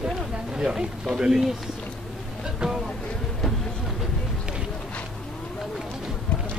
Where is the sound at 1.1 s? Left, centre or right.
Centre.